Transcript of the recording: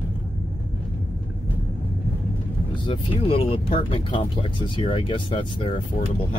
There's a few little apartment complexes here. I guess that's their affordable